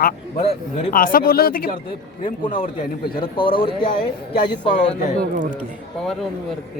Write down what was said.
बरं, गरीब असं बोललं जातं की- विचारतोय, प्रेम कोणावरती आहे नेमकं, शरद पवारावरती आहे की अजित पवारावरती आहे? पवारांवर.